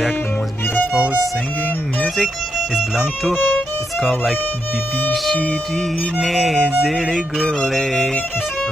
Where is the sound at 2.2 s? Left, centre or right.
Centre.